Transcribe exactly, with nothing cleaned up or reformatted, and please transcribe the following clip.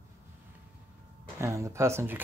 And the passenger